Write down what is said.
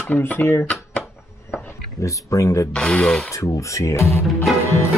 Screws here. Let's bring the drill tools here.